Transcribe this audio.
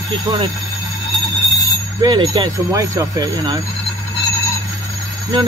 Just want to really get some weight off it, you know. None